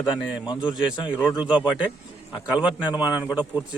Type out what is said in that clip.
దాన్ని మంజూరు చేసాం. ఈ రోడ్లతో పాటే ఆ కల్వర్ట్ నిర్మాణాన్ని కూడా పూర్తి.